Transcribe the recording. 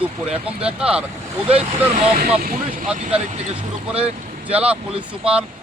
উপরে। এখন দেখার উদয়পুরের মহকুমা পুলিশ আধিকারিক থেকে শুরু করে জেলা পুলিশ সুপার।